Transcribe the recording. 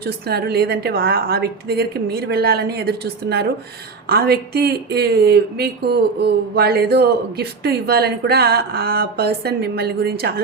చూస్తున్నారు, లేదంటే ఆ వ్యక్తి దగ్గరికి మీరు వెళ్ళాలని ఎదురు చూస్తున్నారు. ఆ వ్యక్తి మీకు వాళ్ళు ఏదో గిఫ్ట్ ఇవ్వాలని కూడా ఆ పర్సన్ మిమ్మల్ని గురించి.